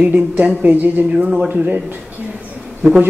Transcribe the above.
Reading 10 pages and you don't know what you read. Yes. Because